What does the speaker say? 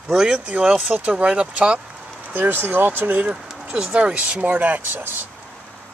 Brilliant, the oil filter right up top. There's the alternator. Just very smart access.